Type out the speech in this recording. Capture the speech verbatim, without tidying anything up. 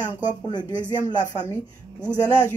Encore pour le deuxième, la famille, vous allez ajouter.